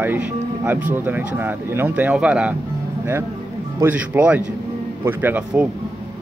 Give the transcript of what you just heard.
Absolutamente nada. E não tem alvará, né? Pois explode, pois pega fogo.